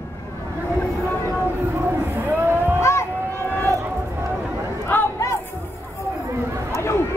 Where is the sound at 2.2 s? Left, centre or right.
Right.